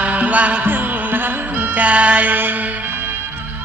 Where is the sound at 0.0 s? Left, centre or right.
Right.